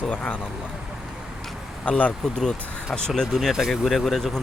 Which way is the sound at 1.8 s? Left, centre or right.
Left.